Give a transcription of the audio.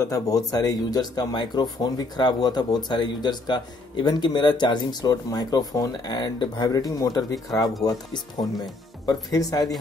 था, बहुत सारे यूजर्स का माइक्रोफोन भी खराब हुआ था, बहुत सारे यूजर्स का इवन कि मेरा charging slot, microphone and vibrating motor भी खराब हुआ था इस फोन में। पर फिर शायद।